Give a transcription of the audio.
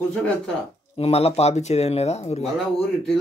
పులుసు పెడతా. ఇంక మళ్ళీ పాపిచ్చేది ఏం లేదా? మళ్ళా ఊరికి.